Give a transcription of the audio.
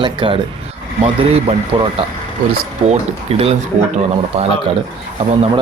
Palakkad Madurai bun parotta ഒരു spot, കിടിലൻ സ്പോട്ടാണ് നമ്മുടെ പാലക്കാട്. അപ്പോൾ നമ്മുടെ